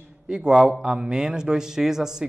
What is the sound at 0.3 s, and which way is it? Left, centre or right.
Speech, centre.